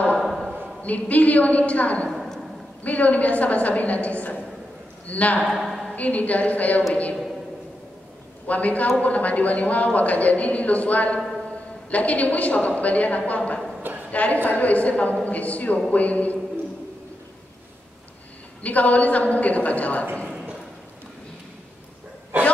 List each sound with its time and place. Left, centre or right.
0.2 s a sound: centre
0.8 s a woman's voice: left
5.4 s a woman's voice: centre
5.9 s a woman's voice: left
8.5 s a woman's voice: left
18.6 s a woman's voice: left